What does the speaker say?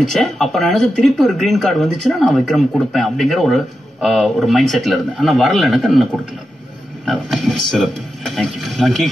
அப்ப நான் நினைச்சேன், திருப்பி ஒரு கிரீன் கார்டு வந்துச்சுன்னா நான் விக்ரம் கொடுப்பேன் அப்படிங்கிற ஒரு மைண்ட் செட்ல இருந்தேன். ஆனா வரல, எனக்கு இன்னும் கொடுக்கல. அதான். சிறப்பு. Thank you. நான்.